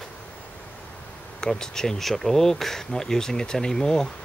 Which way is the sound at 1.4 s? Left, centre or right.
Centre.